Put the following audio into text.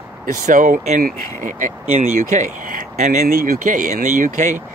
So in the UK, and in the UK.